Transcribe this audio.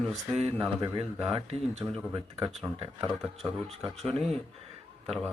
చూస్తే 40,000 దాటి ఇంచుమించు ఒక వ్యక్తి ఖర్చులు ఉంటాయి. తర్వాత చదువు ఖర్చుని, తర్వాత.